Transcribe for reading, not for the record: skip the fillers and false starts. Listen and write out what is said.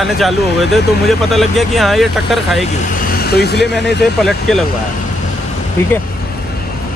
आने चालू हो गए थे, तो मुझे पता लग गया कि हाँ ये टक्कर खाएगी, तो इसलिए मैंने इसे पलट के लगवाया, ठीक है।